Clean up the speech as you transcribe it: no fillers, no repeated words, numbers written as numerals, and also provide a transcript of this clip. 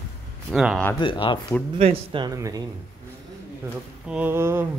അത് ആ food വേസ്റ്റാണ് main. അപ്പോ.